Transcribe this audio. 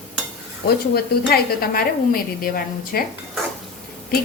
ઓછું વધતું થાય તો તમારે ઉમેરી દેવાનું છે.